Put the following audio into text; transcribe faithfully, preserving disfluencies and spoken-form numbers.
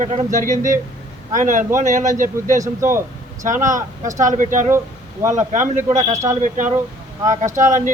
పెట్టడం జరిగింది. ఆయన లోన్ వేయాలని చెప్పి ఉద్దేశంతో చాలా కష్టాలు పెట్టారు. వాళ్ళ ఫ్యామిలీ కూడా కష్టాలు పెట్టినారు. ఆ కష్టాలన్నీ.